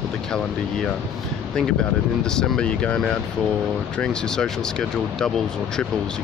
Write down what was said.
of the calendar year. Think about it. In December, you're going out for drinks, your social schedule doubles or triples.